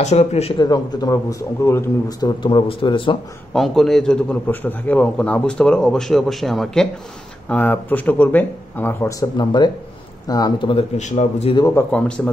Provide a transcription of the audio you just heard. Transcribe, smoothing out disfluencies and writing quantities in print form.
আশা করি প্রিয় শিক্ষার্থী, অঙ্কটি অঙ্কগুলো তোমরা বুঝতে পেরেছো। অঙ্ক নিয়ে যদি কোনো প্রশ্ন থাকে বা অঙ্ক না বুঝতে পারো, অবশ্যই অবশ্যই আমাকে প্রশ্ন করবে আমার হোয়াটসঅ্যাপ নাম্বারে, আমি তোমাদেরকে ইনশাআল্লাহ বুঝিয়ে দেবো বা কমেন্টসের।